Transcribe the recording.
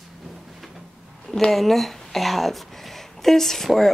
Then I have this for